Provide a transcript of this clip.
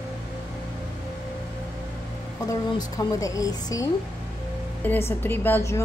All the rooms come with the AC. It is a 3-bedroom.